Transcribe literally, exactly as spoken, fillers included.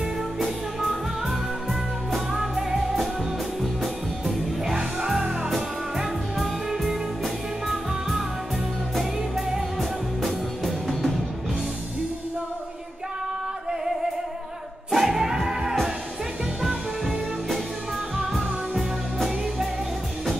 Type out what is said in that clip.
Little piece of my heart now, darling. Have another little piece of my heart now, baby. You know you got it. Take it. Take another little piece of my heart now, baby.